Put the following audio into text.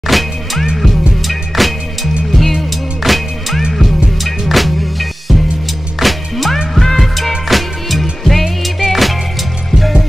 You. My eyes can't see, baby.